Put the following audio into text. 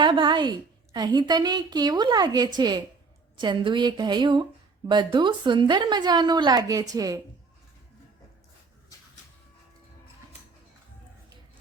ભાઈ, અહીં તને કેવું લાગે છે? ચંદુએ કહ્યું, બધું સુંદર મજાનું લાગે છે.